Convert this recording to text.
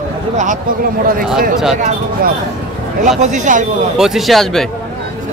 হাত পা গুলো মোটা দেখছে। আচ্ছা আচ্ছা, এগুলো 25-এ আসবে। 25-এ আসবে।